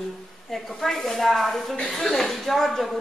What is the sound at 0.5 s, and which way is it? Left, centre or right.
A woman's voice, centre.